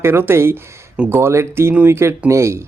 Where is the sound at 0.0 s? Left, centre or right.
Right.